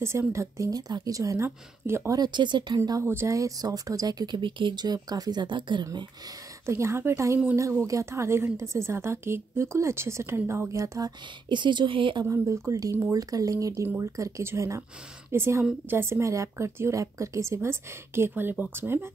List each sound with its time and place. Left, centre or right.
0.0 s a woman's voice: right
2.0 s speech: right
2.8 s a woman's voice: right
3.1 s a woman's voice: right
3.3 s a woman's voice: right
4.4 s speech: right
6.6 s a woman's voice: right
11.4 s speech: right
12.3 s a woman's voice: right
13.1 s a woman's voice: right